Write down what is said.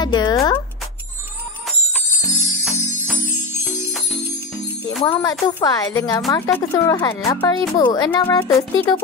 Ada Cik Muhammad Tufail dengan markah keseluruhan 8,630.